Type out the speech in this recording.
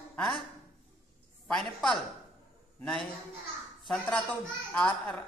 हाँ, पाइनएप्पल नहीं, संतरा तो।